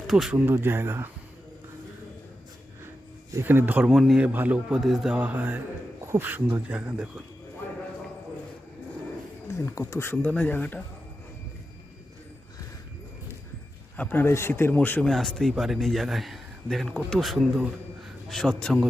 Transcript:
কত সুন্দর জায়গা। এখানে ধর্ম নিয়ে ভালো উপদেশ দেওয়া হয়। খুব সুন্দর জায়গা, দেখুন কত সুন্দর না জায়গাটা। আপনারা এই শীতের মরশুমে আসতেই পারেন এই জায়গায়। দেখেন কত সুন্দর সৎসঙ্গ।